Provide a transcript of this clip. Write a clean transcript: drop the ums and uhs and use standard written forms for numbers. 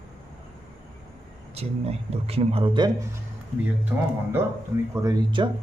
চেন্নাই দক্ষিণ ভারতের বৃহত্তম বন্দর তুমি করে দিচ্ছ।